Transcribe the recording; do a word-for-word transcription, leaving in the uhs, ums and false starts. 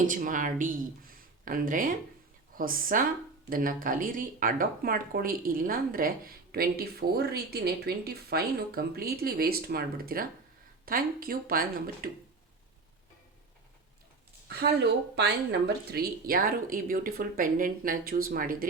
Change ಮಾಡಿ ಅಂದರೆ ಹೊಸದನ್ನು ಕಲೀರಿ, ಅಡಾಪ್ಟ್ ಮಾಡ್ಕೊಳ್ಳಿ. ಇಲ್ಲಾಂದರೆ ಟ್ವೆಂಟಿ ಫೋರ್ ರೀತಿನೇ twenty ಫೈವ್ನು completely waste ಮಾಡಿಬಿಡ್ತೀರಾ. Thank you, pile number two. Hello, pile number three. ಯಾರು ಈ ಬ್ಯೂಟಿಫುಲ್ ಪೆಂಡೆಂಟ್ನ ಚೂಸ್ ಮಾಡಿದ್ರಿ?